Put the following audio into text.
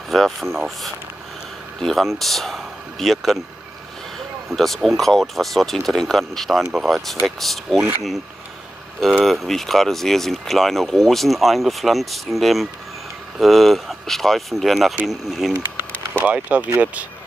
Werfen auf die Randbirken und das Unkraut, was dort hinter den Kantensteinen bereits wächst. Unten, wie ich gerade sehe, sind kleine Rosen eingepflanzt in dem Streifen, der nach hinten hin breiter wird.